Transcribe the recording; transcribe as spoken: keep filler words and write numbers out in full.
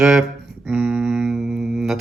Mm, na